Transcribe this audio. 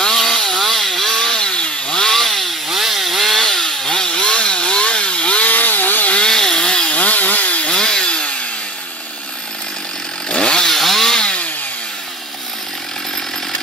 (no speech)